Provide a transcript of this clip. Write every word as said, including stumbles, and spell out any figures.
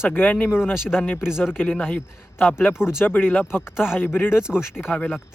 सगळ्यांनी मिळून अशी धान्य प्रिझर्व केली नाहीत तर आपल्या पुढच्या पिढीला फक्त हायब्रिडच गोष्टी खाव्या लागतील.